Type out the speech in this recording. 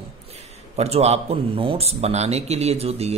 पर जो आपको नोट्स बनाने के लिए जो दिए।